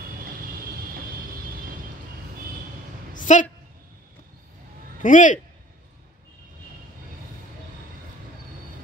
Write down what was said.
Sir. ठुंगरे।